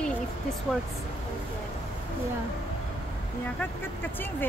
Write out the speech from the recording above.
If this works. Yeah. Yeah, ka ching ve.